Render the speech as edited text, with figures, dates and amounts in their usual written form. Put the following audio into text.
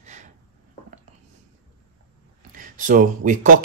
So we cock